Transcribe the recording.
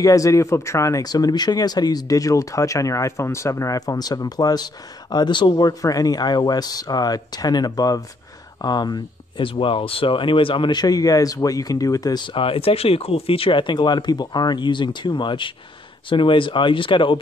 You guys, Idiot Fliptroniks. So I'm going to be showing you guys how to use digital touch on your iPhone 7 or iPhone 7 Plus. This will work for any iOS 10 and above as well. So anyways, I'm going to show you guys what you can do with this. It's actually a cool feature I think a lot of people aren't using too much. So anyways, you just got to open